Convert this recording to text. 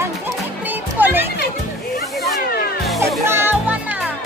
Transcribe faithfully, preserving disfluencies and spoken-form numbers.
Nggih, pripun iki? Sing rawan ah.